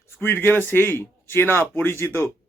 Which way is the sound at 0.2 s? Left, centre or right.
Left.